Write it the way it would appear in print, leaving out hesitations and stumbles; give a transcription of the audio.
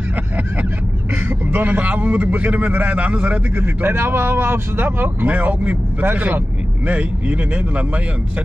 Op donderdagavond moet ik beginnen met rijden, anders red ik het niet, hoor. En allemaal Amsterdam ook? Nee, ook niet. Dat zeg Buitenland? ik. Nee, hier in Nederland. Maar ja,